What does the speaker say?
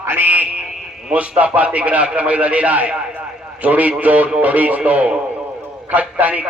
आणि मुस्ताफा तिकडे आक्रमक झालेला आहे. जोडी जोड तोडीस तोड, खट्ट आणि.